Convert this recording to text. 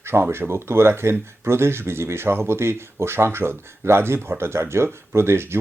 সমাবেশে বক্তব্য রাখেন প্রদেশ বিজেপি সভাপতি ও সাংসদ রাজীব ভট্টাচার্য, প্রদেশ যুব